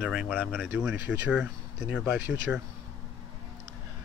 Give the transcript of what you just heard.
Wondering what I'm going to do in the future, the nearby future.